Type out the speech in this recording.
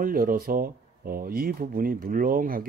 열어서 이 부분이 물렁하게.